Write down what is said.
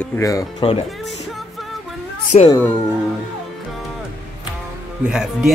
The products. So we have the